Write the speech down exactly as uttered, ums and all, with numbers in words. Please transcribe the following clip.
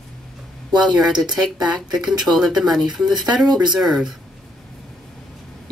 While you're at it, take back the control of the money from the Federal Reserve.